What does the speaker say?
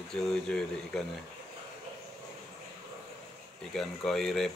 Lucu-lucu ini ikannya. Ikan koi.